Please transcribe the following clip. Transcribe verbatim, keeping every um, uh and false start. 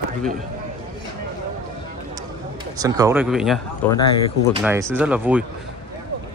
Quý vị, sân khấu đây quý vị nhé. Tối nay cái khu vực này sẽ rất là vui.